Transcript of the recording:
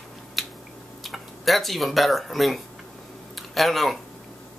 That's even better. I mean, I don't know.